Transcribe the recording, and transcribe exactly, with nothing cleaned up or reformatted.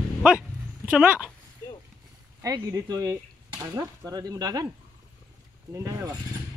Hoy, sama. Eh, gini tuh eh, ano, para di mo dagan. Ninda ba?